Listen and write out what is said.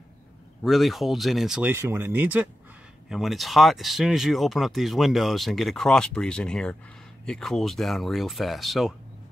Really holds in insulation when it needs it. And when it's hot, as soon as you open up these windows and get a cross breeze in here, it cools down real fast. So.